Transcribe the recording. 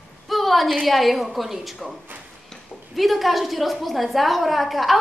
Povolanie je aj jeho koníčkom. Vy dokážete rozpoznať záhoráka.